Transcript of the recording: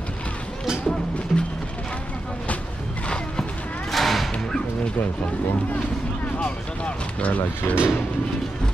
那段反光，来接。